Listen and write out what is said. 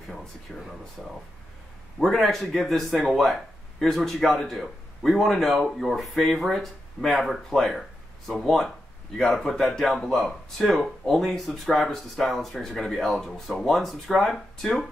Feel insecure about myself. We're going to actually give this thing away. Here's what you got to do. We want to know your favorite Maverick player. So one, you got to put that down below. Two, only subscribers to Style and Strings are going to be eligible. So one, subscribe. Two,